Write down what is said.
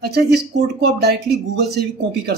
अच्छा, इस कोड को आप डायरेक्टली गूगल से भी कॉपी कर